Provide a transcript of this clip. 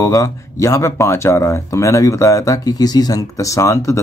होगा। यहाँ पे 5 आ रहा है, तो मैंने अभी बताया था कि किसी शांत।